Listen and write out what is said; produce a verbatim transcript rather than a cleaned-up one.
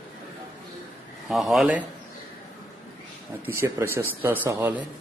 हा हॉल आहे, अतिशय प्रशस्त असा हॉल आहे.